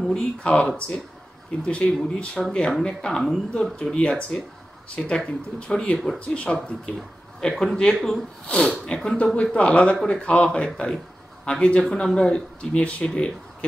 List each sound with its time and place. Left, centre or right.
0.1 s speech: centre